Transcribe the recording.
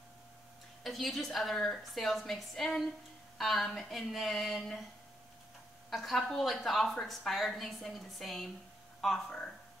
A few just other sales mixed in, and then a couple, like the offer expired and they sent me the same offer.